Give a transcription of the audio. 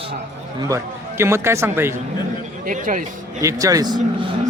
बरं, किंमत काय सांगता याची? 41. 41.